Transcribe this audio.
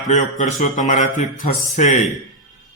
પ્રયોગ કરશો, તમારાથી થશે.